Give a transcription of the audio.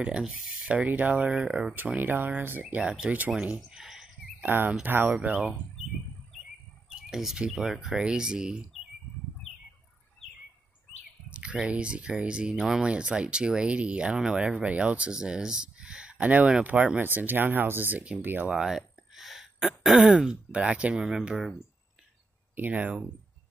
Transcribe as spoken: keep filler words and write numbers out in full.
And thirty dollars or twenty dollars. Yeah, three twenty. Um, power bill. These people are crazy. Crazy, crazy. Normally it's like two eighty. I don't know what everybody else's is. I know in apartments and townhouses it can be a lot. But I can remember, you know,